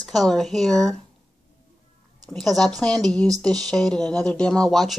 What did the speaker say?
Color here, because I plan to use this shade in another demo. Watch